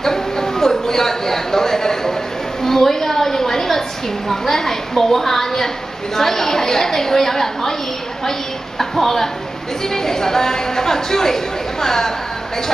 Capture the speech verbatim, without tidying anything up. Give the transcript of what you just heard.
咁會唔會有人贏到你咧？你估？唔會㗎，我認為呢個潛能咧係無限嘅，所以係一定會有人可以可以突破嘅。你知唔知其實咧，咁啊 Julie，咁啊你唱。